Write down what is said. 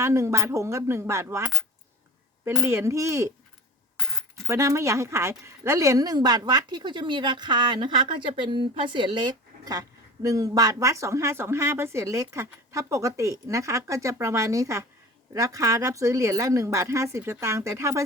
1 บาทหงส์กับ1 บาทวัด เป็นเหรียญที่ ป้านาไม่อยากให้ขาย และเหรียญ1 บาทวัดที่เขาจะมีราคานะคะ ก็จะเป็นพระเศียรเล็กค่ะ1 บาทวัด2525พระเศียรเล็กค่ะ ถ้าปกตินะคะ ก็จะประมาณนี้ค่ะ ราคารับซื้อเหรียญละ1 บาท 50 สตางค์แต่ถ้าพระ